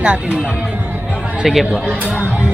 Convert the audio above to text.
Natin, ma'am. Sige po.